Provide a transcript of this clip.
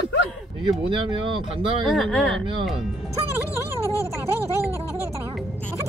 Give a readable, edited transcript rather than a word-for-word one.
이게 뭐냐면 간단하게 설명하면 처음에는 혜민이 혜민이 동네 소개해줬잖아요. 도혜민이 도혜민이 동네 소개해줬잖아요.